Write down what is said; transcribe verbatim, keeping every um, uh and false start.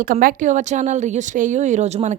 Welcome back to your channel Riyu Shreyu. ఈరోజు మన